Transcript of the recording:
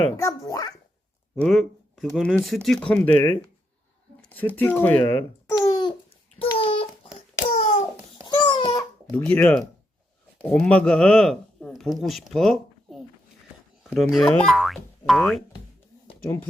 이거 뭐야? 어? 그거는 스티커인데. 스티커야. 뚱, 뚱, 뚱, 뚱. 누기야, 엄마가 보고 싶어? 그러면, 어? 점프.